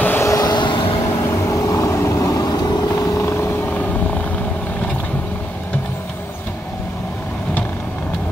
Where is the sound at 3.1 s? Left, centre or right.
Left.